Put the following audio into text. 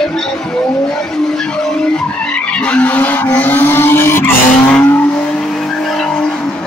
(no speech)